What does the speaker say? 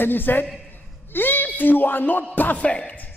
And he said, if you are not perfect,